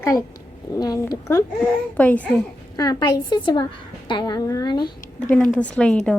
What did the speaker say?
കളി ഞാനെടുക്കും. പൈസ. ആ, പൈസ വെച്ച് മിഠായി വാങ്ങാനേ. ഇത് പിന്നെന്താ, സ്ലൈഡോ?